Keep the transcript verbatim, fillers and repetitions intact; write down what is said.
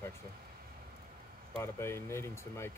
Actually. But I've been needing to make